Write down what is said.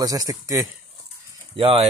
Luonnollisestikin. Ja.